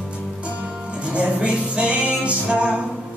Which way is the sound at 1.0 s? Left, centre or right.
Right.